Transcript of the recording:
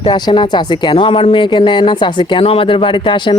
আসে না, চাচি কেন আমার মেয়েকে নেয় না, চাচি কেন আমাদের বাড়িতে আসে না।